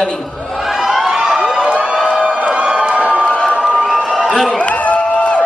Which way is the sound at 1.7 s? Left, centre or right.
Right.